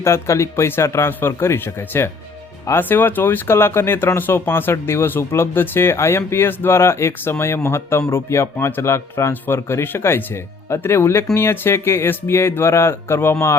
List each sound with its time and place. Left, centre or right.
0.0 s speech: left